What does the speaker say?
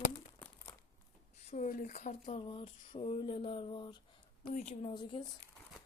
Şöyle kartlar var. Şöyleler var. Bu 2018.